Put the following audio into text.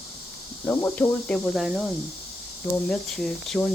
너무 더울 때보다는 요 며칠 기온이.